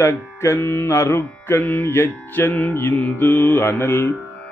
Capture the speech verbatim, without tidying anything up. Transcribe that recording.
தக்கன் அருக்கன் எச்சன் இந்து அனல்.